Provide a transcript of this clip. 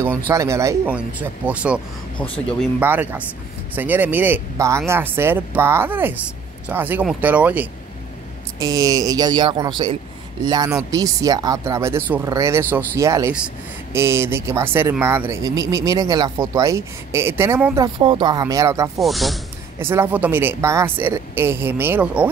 González, mira ahí, con su esposo José Jovín Vargas. Señores, mire, van a ser padres. O sea, así como usted lo oye. Ella dio a conocer la noticia a través de sus redes sociales de que va a ser madre. Miren en la foto ahí. Tenemos otra foto. Ajá, mira la otra foto. Esa es la foto, mire, van a ser gemelos o